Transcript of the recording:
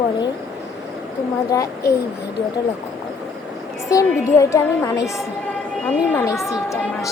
পরে তোমরা এই ভিডিওটা লক্ষ্য করো, সেম ভিডিও এটা আমি বানাইছি এটা।